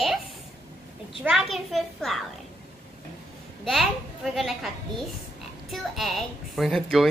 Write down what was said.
Is the dragonfruit flower. Then we're gonna cut these two eggs. We're not going.